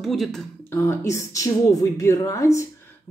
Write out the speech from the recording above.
Будет из чего выбирать.